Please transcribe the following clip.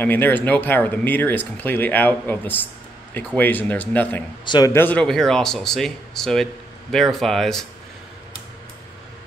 I mean, there is no power. The meter is completely out of the equation. There's nothing. So it does it over here also, see? So it verifies.